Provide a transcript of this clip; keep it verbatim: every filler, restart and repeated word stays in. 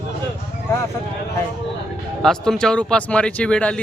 आज तुमच्यावर उपासमारीची वेळ आली.